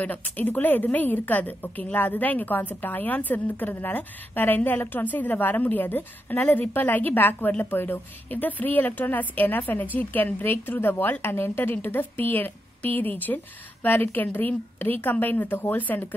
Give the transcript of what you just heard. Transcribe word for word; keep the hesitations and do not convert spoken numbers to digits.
போயிடும். இதுக்குள்ள எதுவுமே இருக்காது, ஓகேங்களா? அதுதான் இங்க கான்செப்ட். அயான்ஸ் இருந்துக்கிறதுனால வேற எந்த எலக்ட்ரான்ஸும் இதுல வர முடியாது. அதனால ரிப்பல் ஆகி பேக்வேர்ட்ல போயிடும். If the free electron has enough energy, it can break through the wall and enter into the p p region, where it can re recombine with holes and.